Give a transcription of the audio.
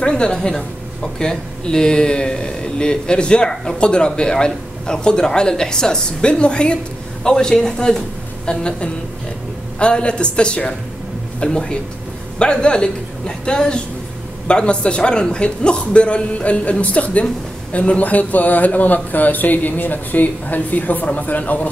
عندنا هنا okay لارجاع القدرة على الإحساس بالمحيط. أول شيء نحتاج ان آلة تستشعر المحيط. بعد ذلك نحتاج بعد ما استشعرنا المحيط نخبر المستخدم انه المحيط، هل امامك شيء، يمينك شيء، هل في حفره مثلا أو.